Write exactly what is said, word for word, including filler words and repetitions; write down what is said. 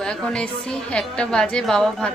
এখন এসছি একটা বাজে, বাবা ভাত।